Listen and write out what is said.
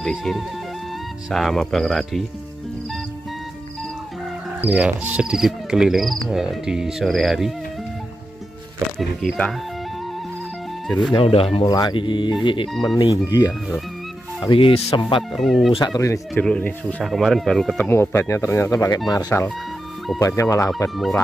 Di sini sama Bang Radi. Ini ya sedikit keliling di sore hari kebun kita. Jeruknya udah mulai meninggi ya, tapi sempat rusak terus ini jeruk ini, susah. Kemarin baru ketemu obatnya, ternyata pakai Marsal, obatnya malah obat murah.